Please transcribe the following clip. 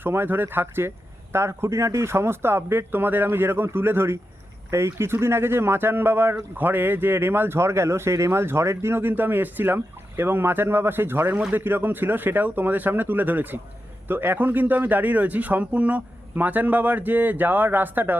সময় ধরে থাকছে তার খুঁটিনাটি সমস্ত আপডেট তোমাদের আমি যেরকম তুলে ধরি। এই কিছুদিন আগে যে মাচান বাবার ঘরে যে রেমাল ঝড় গেল, সেই রেমাল ঝড়ের দিনও কিন্তু আমি এসেছিলাম এবং মাচান বাবা সেই ঝড়ের মধ্যে কীরকম ছিল সেটাও তোমাদের সামনে তুলে ধরেছি। তো এখন কিন্তু আমি দাঁড়িয়ে রয়েছি সম্পূর্ণ মাচান বাবার যে যাওয়ার রাস্তাটা।